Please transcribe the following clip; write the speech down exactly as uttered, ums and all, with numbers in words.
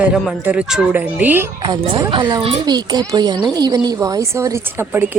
అంటారు చూడండి, అలా అలా ఉండి వీక్ అయిపోయాను. ఈవెన్ ఈ వాయిస్ ఓవర్ ఇచ్చినప్పటికీ.